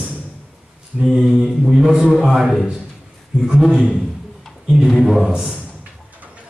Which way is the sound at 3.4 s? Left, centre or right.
Centre.